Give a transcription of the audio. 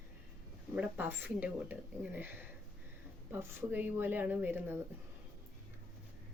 നമ്മുടെ പഫിന്റെ കൂട്ട് ഇങ്ങനെ പഫ് കൈ പോലെയാണ് വരുന്നത്.